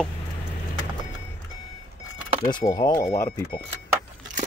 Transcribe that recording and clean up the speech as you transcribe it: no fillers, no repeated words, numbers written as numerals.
This will haul a lot of people.